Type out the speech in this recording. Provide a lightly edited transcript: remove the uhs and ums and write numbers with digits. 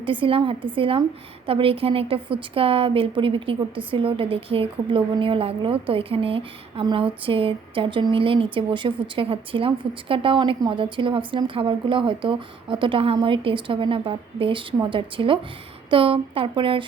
হাঁটতেছিলাম হাঁটতেছিলাম, তারপরে এখানে একটা ফুচকা বেলপুরি বিক্রি করতেছিল, ওটা দেখে খুব লোভনীয় লাগলো। তো এখানে আমরা হচ্ছে চারজন মিলে নিচে বসে ফুচকা খাচ্ছিলাম। ফুচকাটাও অনেক মজা ছিল। ভাবছিলাম খাবারগুলো হয়তো অতটা হামারি টেস্ট হবে না, বাট বেশ মজার ছিল। তো তারপরে আর।